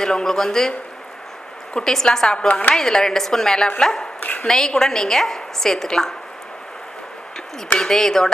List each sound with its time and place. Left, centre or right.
0.0 s a woman's voice: centre
2.5 s a woman's voice: left
2.7 s a woman's voice: centre
4.2 s speech: left
4.4 s a woman's voice: centre
7.8 s a woman's voice: centre